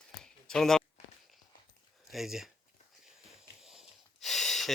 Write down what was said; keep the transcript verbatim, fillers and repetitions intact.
শোনো, দাঁড়াও। এই যে।